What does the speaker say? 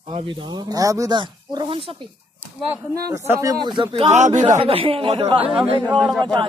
Abida. Abida. Rohan सपी। सपी, सपी। Abida.